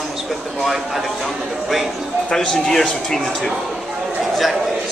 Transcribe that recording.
Was built by Alexander the Great. 1,000 years between the two. Exactly.